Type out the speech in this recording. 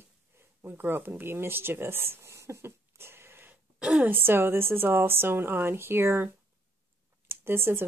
Would grow up and be mischievous. So this is all sewn on here. This is a